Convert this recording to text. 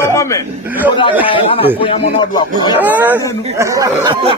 Ụfọdụ aka ya a na-akwụ ya mụ n'ọdụ akwụ.